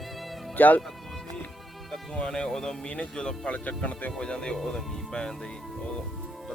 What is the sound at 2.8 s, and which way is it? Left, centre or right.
Speech, left.